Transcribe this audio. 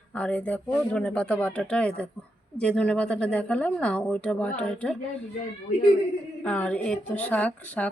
আর এই দেখো ধনে পাতা বাটাটা, এই দেখো যে ধনে পাতাটা দেখালাম না, ওইটা বাটা এটা। আর এই তো শাক।